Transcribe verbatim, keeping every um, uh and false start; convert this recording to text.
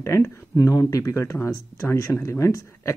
And non-typical trans transition elements.